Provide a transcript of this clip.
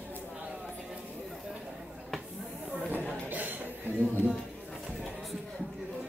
Hello, hello.